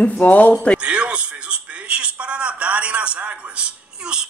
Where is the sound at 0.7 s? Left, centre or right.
Right.